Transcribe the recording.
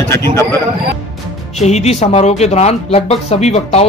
Checking करदा। शहीदी समारोह के दौरान लगभग सभी वक्ताओं।